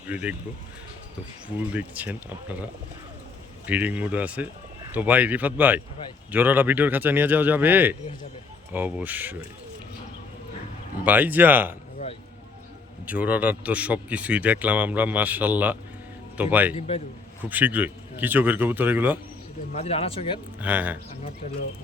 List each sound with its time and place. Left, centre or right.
0.1 s speech: centre
1.7 s speech: centre
3.7 s speech: centre
11.0 s speech: centre
13.1 s speech: centre
16.7 s speech: left
17.5 s speech: centre
19.7 s speech: left
20.6 s speech: centre